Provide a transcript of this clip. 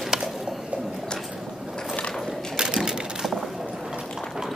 (no speech)